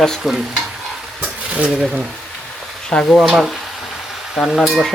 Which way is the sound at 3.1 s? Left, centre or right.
Centre.